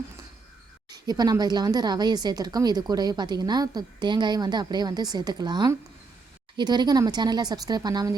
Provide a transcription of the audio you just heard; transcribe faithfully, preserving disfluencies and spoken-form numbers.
இப்போ நம்ம இதில் வந்து ரவையை சேர்த்துருக்கோம். இது கூடவே பார்த்திங்கன்னா தேங்காயும் வந்து அப்படியே வந்து சேர்த்துக்கலாம். இது வரைக்கும் நம்ம சேனலை சப்ஸ்கிரைப் பண்ணாமல்.